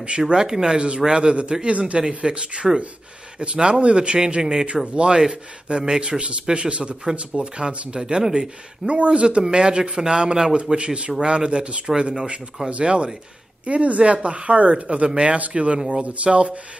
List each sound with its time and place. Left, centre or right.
0.3 s speech: centre; by 2.0 s right
2.0 s speech: right
4.4 s speech: centre
8.8 s speech: right